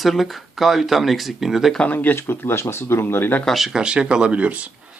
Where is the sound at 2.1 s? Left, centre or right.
Left.